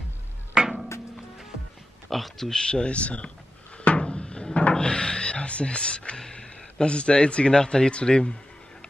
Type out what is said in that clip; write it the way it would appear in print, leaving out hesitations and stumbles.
Ach du Scheiße. Ich hasse es. Das ist der einzige Nachteil, hier zu leben.